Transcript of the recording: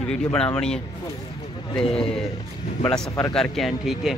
ویڈیو بناونی ہے تے بڑا سفر کر کے آئے، ٹھیک ہے۔